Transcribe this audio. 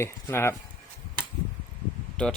นะครับ ตัว